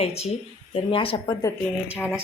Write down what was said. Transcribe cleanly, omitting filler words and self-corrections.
तर मी अशा पद्धतीने छान.